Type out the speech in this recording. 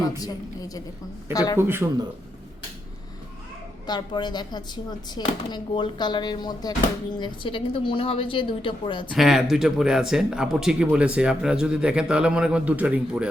পাচ্ছেন। এই যে দেখুন, এটা খুবই সুন্দর। তারপরে দেখাচ্ছি হচ্ছে এখানে গোল্ড কালারের মধ্যে একটা রিং দেখাচ্ছি। এটা কিন্তু মনে হবে যে দুইটা পরে আছে। হ্যাঁ, দুইটা পরে আছেন, আপু ঠিকই বলেছে। আপনারা যদি দেখেন তাহলে মনে করেন দুটো রিং পরে।